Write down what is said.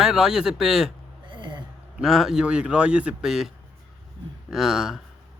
120 ปี นะอยู่อีก120 ปี